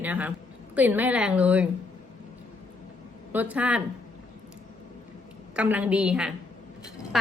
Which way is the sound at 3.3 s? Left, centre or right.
Centre.